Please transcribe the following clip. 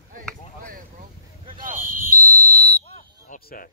Offside.